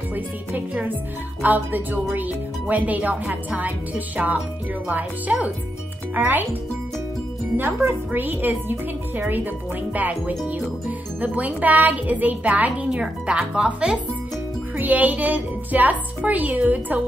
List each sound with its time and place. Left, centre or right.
1.4 s speech: right
7.5 s speech: right
14.8 s speech: right